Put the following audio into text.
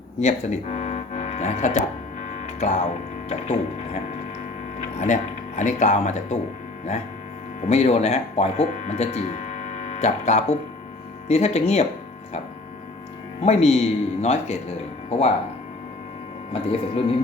เงียบสนิท นะถ้าจับ ground จากตู้นะฮะ อันนี้ ground มาจากตู้นะ ผมไม่โดนนะฮะปล่อยปุ๊บมันจะจี จับ ground ปุ๊บ นี่แทบจะเงียบครับ ไม่มี noise gate เลย เพราะว่า multi effect รุ่นนี้